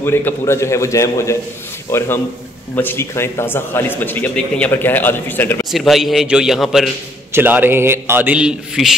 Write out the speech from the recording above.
पूरे का पूरा जो है वो जैम हो जाए और हम मछली खाएं, ताज़ा खालिस मछली। अब देखते हैं यहाँ पर क्या है आदिल फिश सेंटर पर। सिर भाई हैं जो यहाँ पर चला रहे हैं आदिल फिश।